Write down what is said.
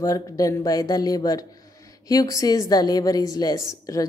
Work done by the labor. Hugh says the labor is less.